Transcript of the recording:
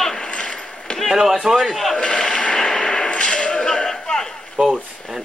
Hello, asshole! Both. And